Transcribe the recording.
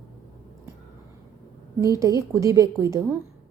ನೀಟಾಗಿ ಕುದಿಬೇಕು ಇದು.